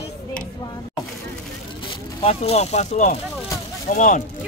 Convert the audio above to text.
Pass along, pass along. Come on.